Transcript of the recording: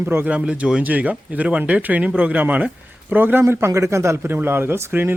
പ്രോഗ്രാമിൽ ജോയിൻ ചെയ്യുക. ഇതൊരു one day training പ്രോഗ്രാമാണ്. പ്രോഗ്രാമിൽ പങ്കെടുക്കാൻ താല്പര്യമുള്ള ആളുകൾ സ്ക്രീനിൽ